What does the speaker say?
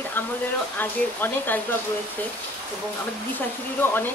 আমলেরও আগের অনেক আসবাব রয়েছে এবং আমার দিদি শাশুড়িরও অনেক।